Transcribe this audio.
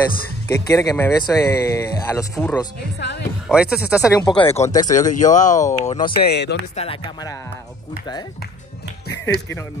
Que quiere que me bese a los furros. Él sabe. O esto se está saliendo un poco de contexto. Yo no sé dónde está la cámara oculta, ¿eh? Es que no.